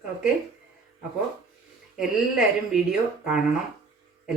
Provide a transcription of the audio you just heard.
Okay, അപ്പോൾ എല്ലാവരും video കാണണം.